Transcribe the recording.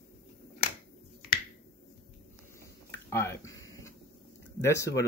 Alright. This is what it